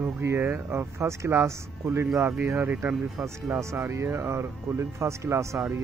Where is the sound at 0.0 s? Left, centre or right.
Right.